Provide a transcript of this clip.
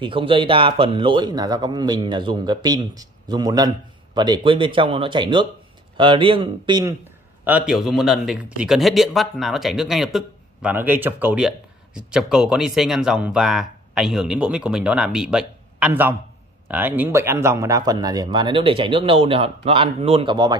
Thì không dây đa phần lỗi là do các mình là dùng cái pin dùng một lần và để quên bên trong nó chảy nước. Riêng pin tiểu dùng một lần thì chỉ cần hết điện vắt là nó chảy nước ngay lập tức và nó gây chập cầu điện, chập cầu con IC ngăn dòng và ảnh hưởng đến bộ mic của mình, đó là bị bệnh ăn dòng. Đấy, những bệnh ăn dòng mà đa phần là gì mà nếu để chảy nước lâu thì nó ăn luôn cả bo mạch.